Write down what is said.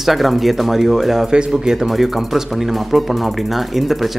இன்ஸ்டாகிராமுக்கு ஏற்ற மாதிரியோ இல்லை ஃபேஸ்புக் ஏற்ற மாதிரியோ கம்ப்ரஸ் பண்ணி நம்ம அப்லோட் பண்ணோம் அப்படின்னா எந்த பிரச்சனை.